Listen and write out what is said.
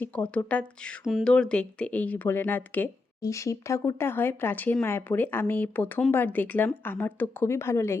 কতটা সুন্দর দেখতে এই ভোলেনাথকে। এই শিব ঠাকুরটা হয় প্রাচীন মায়াপুরে। আমি প্রথমবার দেখলাম, আমার তো খুবই ভালো লেগেছে।